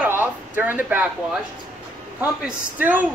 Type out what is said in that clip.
Off during the backwash. Pump is still